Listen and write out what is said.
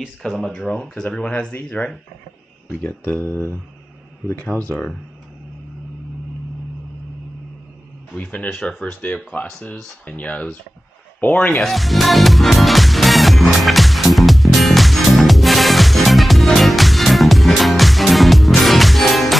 Because I'm a drone, because everyone has these, right? We get where the cows are. We finished our first day of classes, and yeah, it was boring as.